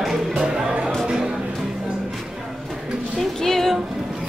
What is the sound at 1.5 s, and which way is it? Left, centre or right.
Music, centre.